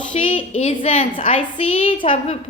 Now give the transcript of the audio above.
She isn't. I see. 자,